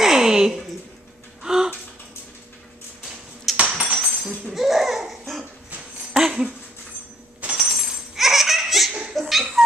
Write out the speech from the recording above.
Funny.